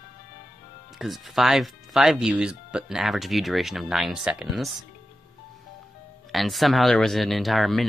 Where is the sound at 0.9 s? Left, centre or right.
Centre.